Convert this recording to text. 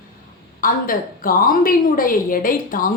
அந்த காம்பினுடைய எடை தாங்க.